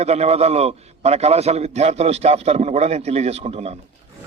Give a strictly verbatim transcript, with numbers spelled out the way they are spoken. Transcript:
ధన్యవాదాలు మన కళాశాల విద్యార్థులు, స్టాఫ్ తరఫున కూడా నేను తెలియజేసుకుంటున్నాను.